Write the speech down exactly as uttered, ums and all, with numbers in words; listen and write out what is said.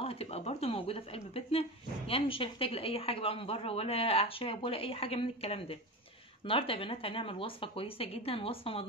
هتبقى برده موجودة في قلب بيتنا، يعني مش هنحتاج لأي حاجة بقى من بره ولا أعشاب ولا اي حاجة من الكلام ده. النهارده يا بنات هنعمل وصفه كويسة جدا، وصفه.